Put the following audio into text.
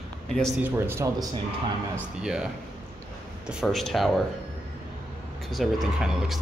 I guess these were installed the same time as the first tower, because everything kind of looks the